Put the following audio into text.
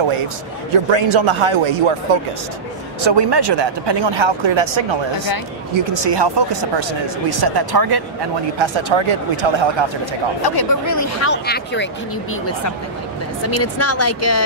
Waves, your brain's on the highway, you are focused. So we measure that depending on how clear that signal is. Okay. You can see how focused the person is. We set that target, and when you pass that target, we tell the helicopter to take off. Okay, but really, how accurate can you be with something like this? I mean, it's not like